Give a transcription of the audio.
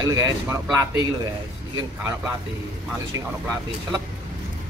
Iki lho guys, ono plate iki lho guys. Iki kan gak ono plate, masuk sing ono plate. Selep.